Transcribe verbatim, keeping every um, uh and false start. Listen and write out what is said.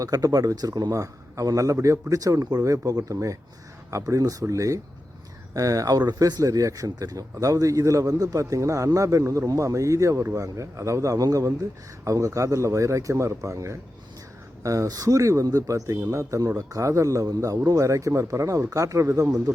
கட்டுப்பாடு வச்சுருக்கணுமா, அவன் நல்லபடியாக பிடிச்சவன் கூடவே போகட்டுமே அப்படின்னு சொல்லி அஹ், அவரோட ஃபேஸில் ரியாக்ஷன் தெரியும். அதாவது இதில் வந்து பார்த்திங்கன்னா அண்ணாபென் வந்து ரொம்ப அமைதியாக வருவாங்க. அதாவது அவங்க வந்து அவங்க காதலில் வைராக்கியமாக இருப்பாங்க. அஹ், சூரி வந்து பார்த்திங்கன்னா தன்னோட காதலில் வந்து அவரும் வைராக்கியமாக இருப்பார். ஆனால் அவர் காட்டுற விதம் வந்து.